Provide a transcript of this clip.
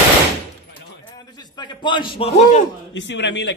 Right on. And this is back a punch, motherfucker. You see what I mean? Like.